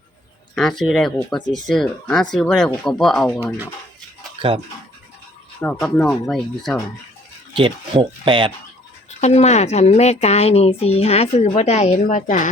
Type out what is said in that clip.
หาซื้อได้กูก็สิซื้อ หาซื้อบ่ได้กูก็บ่เอาหั่นเนาะ ครับ เว้ากับน้องไว้มื้อเช้า 768 คันมาคันแม่กายนี่สิหาซื้อบ่ได้เห็นบ่จ้า